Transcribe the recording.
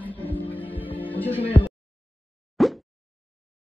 我就是为了。